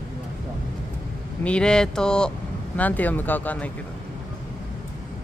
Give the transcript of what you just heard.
ミレー島、なんて読むかわかんないけど。